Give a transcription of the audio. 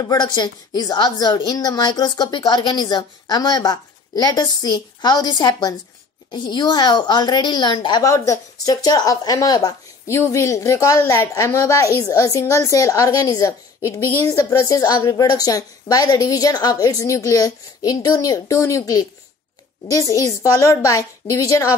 Reproduction is observed in the microscopic organism Amoeba. Let us see how this happens. You have already learned about the structure of amoeba. You will recall that amoeba is a single cell organism. It begins the process of reproduction by the division of its nucleus into two nuclei. This is followed by division of